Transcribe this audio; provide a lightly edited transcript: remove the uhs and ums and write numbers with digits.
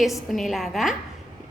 చేసుకునేలాగా.